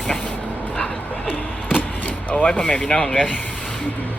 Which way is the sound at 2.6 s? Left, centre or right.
Left.